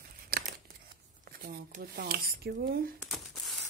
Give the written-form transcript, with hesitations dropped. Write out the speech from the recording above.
Так, вытаскиваю.